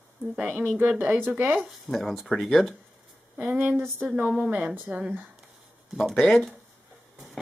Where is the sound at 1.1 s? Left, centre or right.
Right.